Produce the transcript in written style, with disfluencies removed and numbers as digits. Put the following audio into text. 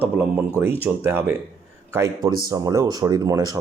অবলম্বন করেই চলতে হবে। কায়িক পরিশ্রম হলেও শরীর মনে।